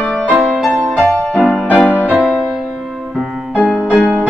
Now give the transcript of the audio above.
(no speech)